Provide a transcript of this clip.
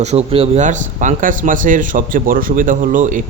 সুপ্রিয় ভিউয়ার্স, পাঙ্কাশ মাছের সবচেয়ে বড় সুবিধা হলো।